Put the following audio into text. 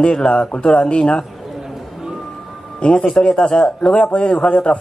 La cultura andina. En esta historieta, o sea, lo hubiera podido dibujar de otra